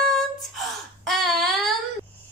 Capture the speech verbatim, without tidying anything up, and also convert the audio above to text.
And.